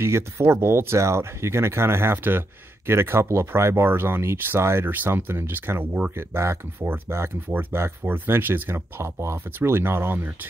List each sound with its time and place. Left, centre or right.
0.0 s speech: right